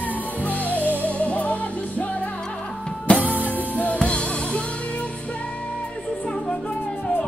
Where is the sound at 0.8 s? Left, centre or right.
Right.